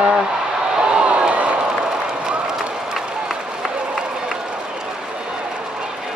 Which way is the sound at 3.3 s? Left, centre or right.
Centre.